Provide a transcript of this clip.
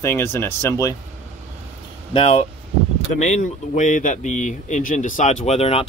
Thing is an assembly. Now, the main way that the engine decides whether or not